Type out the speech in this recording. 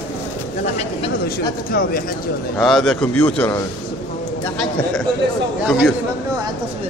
يلا حجي. هذا شنو كتاب يا حجي ولا؟ هذا كمبيوتر هذا. يا حجي. كمبيوتر. ممنوع التصوير.